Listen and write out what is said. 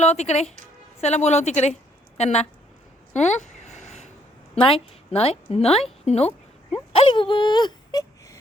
बोलाव तिकडे, चला बोलाव तिकडे त्यांना. हं? नाही नाही नाही, नो. अली बाबू.